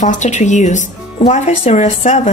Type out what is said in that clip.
Faster to use. Wi-Fi Series 7.